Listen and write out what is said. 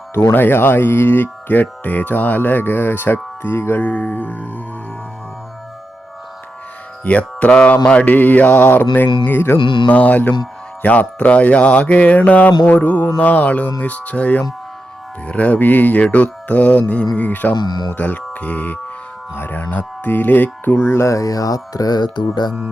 തുണയായിരിക്കട്ടെ ചാലക ശക്തികൾ. എത്ര മടിയാർന്നെങ്ങിരുന്നാലും യാത്രയാകേണമൊരു നാള് നിശ്ചയം. പിറവിയെടുത്ത നിമിഷം മുതൽക്കേ മരണത്തിലേക്കുള്ള യാത്ര തുടങ്ങ.